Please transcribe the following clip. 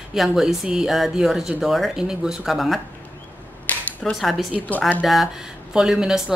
Yang gue isi Dior J'adore, ini gue suka banget. Terus habis itu ada Voluminous.